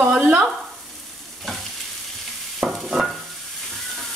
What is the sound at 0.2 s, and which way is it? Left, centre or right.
Frying, right.